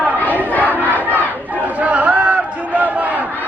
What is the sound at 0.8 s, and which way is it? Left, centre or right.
Crowd, left.